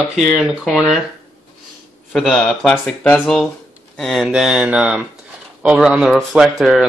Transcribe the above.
Up here in the corner for the plastic bezel, and then over on the reflector.